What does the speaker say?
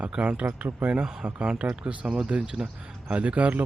ఆ కాంట్రాక్టర్ పైన, ఆ కాంట్రాక్టర్ సంబంధించిన అధికారుల.